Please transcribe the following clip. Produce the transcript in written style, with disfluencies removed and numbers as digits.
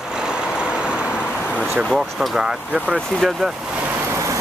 Čia Bokšto gatvė prasideda.